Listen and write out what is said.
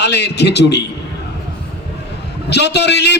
ডালের খিচুড়ি। যত রিলিফ।